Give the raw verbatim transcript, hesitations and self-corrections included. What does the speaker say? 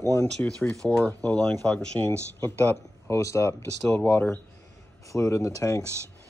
One, two, three, four low-lying fog machines hooked up, hosed up, distilled water, fluid in the tanks.